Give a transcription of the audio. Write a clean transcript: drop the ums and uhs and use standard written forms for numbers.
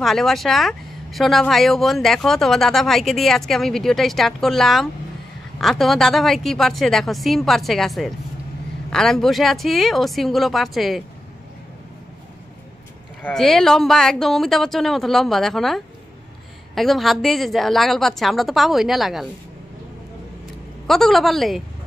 ভালোবাসা সোনা ভাই ও বোন। দেখো তোমার দাদা ভাইকে দিয়ে আজকে আমি ভিডিওটা স্টার্ট করলাম। আর তোমার দাদা ভাই কি পারছে দেখো, সিম পারছে গাছের, আর আমি বসে আছি, ও সিমগুলো পারছে। যে লম্বা, একদম অমিতাভ বচ্চনের মতো লম্বা, দেখো না, একদম হাত দিয়ে লাগাল পাচ্ছে। আমরা তো পাবোই না লাগাল। কতগুলো পারলে?